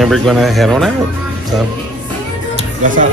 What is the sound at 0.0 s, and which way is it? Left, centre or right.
Speech, centre.